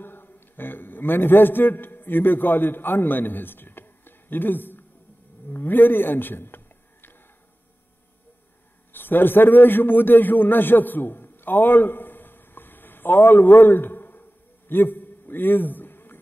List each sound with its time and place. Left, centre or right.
0.0 s a man's voice: left
8.9 s a man's voice: left
14.7 s a sound: left